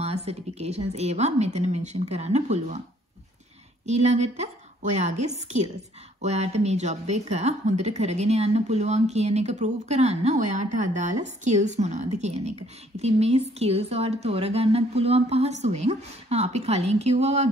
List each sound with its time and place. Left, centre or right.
0.0 s speech: right
3.8 s speech: right